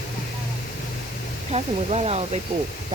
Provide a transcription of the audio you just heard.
ถ้าสมมุติว่าเราไปปลูก